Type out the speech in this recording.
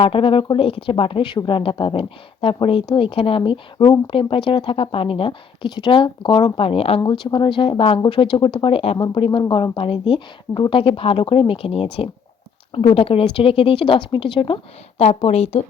Butter ব্যবহার করলে এক্ষেত্রে বাটারের সুঘ্রাণটা পাবেন। তারপরে এই তো এখানে আমি রুম টেম্পারেচারে থাকা পানি না, কিছুটা গরম পানি, আঙ্গুল চুবানো যায় বা আঙ্গুল সহ্য করতে পারে এমন পরিমাণ গরম পানি দিয়ে ডোটাকে ভালো করে মেখে নিয়েছি। ডোটাকে রেস্টে রেখে দিয়েছি 10 মিনিটের জন্য। তারপরে এই তো।